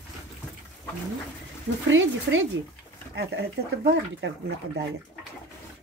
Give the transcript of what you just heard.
Ну, Фредди, Фредди. Это Барби так нападает.